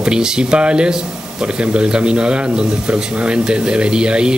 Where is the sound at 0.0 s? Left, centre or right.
Centre.